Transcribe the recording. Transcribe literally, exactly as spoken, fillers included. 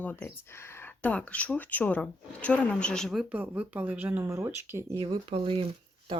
Молодець. Так, що вчора? Вчора нам вже ж випали вже номерочки і випали.